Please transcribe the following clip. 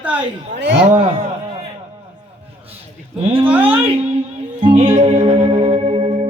હા. મુક્તિભાઈ.